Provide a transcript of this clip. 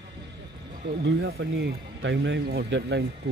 Do you have any timeline or deadline to